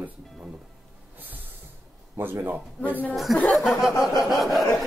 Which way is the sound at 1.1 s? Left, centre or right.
Right.